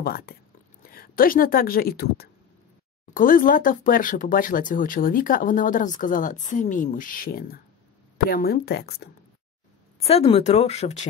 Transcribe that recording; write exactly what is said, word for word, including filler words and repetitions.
Точно так же і тут. Коли Злата вперше побачила цього чоловіка, вона одразу сказала: «Це мій мужчина». Прямим текстом. Це Дмитро Шевченко.